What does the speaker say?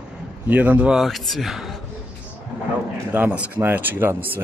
1-2 akcija. Damask, najjači grad na svetu.